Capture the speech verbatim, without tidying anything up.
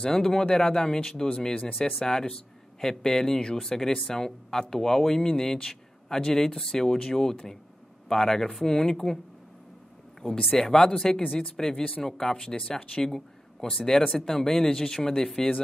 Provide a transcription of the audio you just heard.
Usando moderadamente dos meios necessários, repele injusta agressão atual ou iminente a direito seu ou de outrem. Parágrafo único. Observados os requisitos previstos no caput deste artigo, considera-se também legítima defesa.